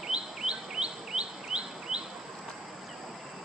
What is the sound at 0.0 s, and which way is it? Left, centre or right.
Chirp, centre.